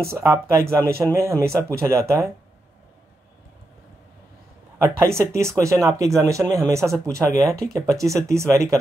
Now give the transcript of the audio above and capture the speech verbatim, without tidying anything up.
आपका एग्जामिनेशन में हमेशा पूछा जाता है। अट्ठाईस से तीस क्वेश्चन आपके एग्जामिनेशन में हमेशा से पूछा गया है, ठीक है, पच्चीस से तीस वैरी कर।